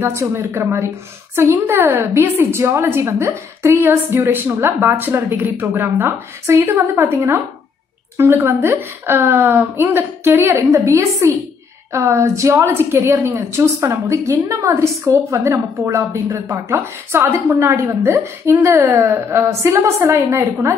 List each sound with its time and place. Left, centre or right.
0.0 s a woman's voice: right